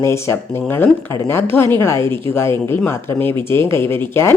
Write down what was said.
സന്ദേശം. നിങ്ങളും കഠിനാധ്വാനികളായിരിക്കുക, എങ്കിൽ മാത്രമേ വിജയം കൈവരിക്കാൻ.